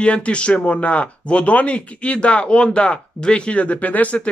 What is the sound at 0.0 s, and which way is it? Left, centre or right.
Speech, left.